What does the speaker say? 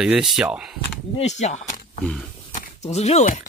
有点小，有点小，总是肉哎。